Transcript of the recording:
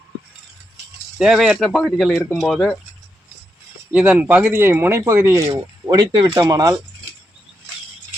தேவையற்ற பகுதிகள் இருக்கும்போது இதன் பகுதியை முனைப்பகுதியை ஒடித்து விட்டோமானால்.